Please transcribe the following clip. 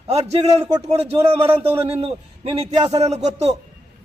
ಅರ್ಜಿಗಳನ್ನು ಕೊಟ್ಕೊಂಡು ಜೀವನ ಮಾಡೋಂಥವನು. ನಿನ್ನ ಇತಿಹಾಸ ನನಗೆ ಗೊತ್ತು.